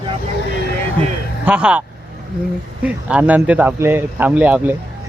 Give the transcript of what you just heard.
हा हा आनंद ते आपले थांबले आपले.